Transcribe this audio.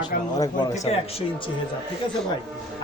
অনেক বড় থেকে 100 ইঞ্চি হেজাব, ঠিক আছে ভাই।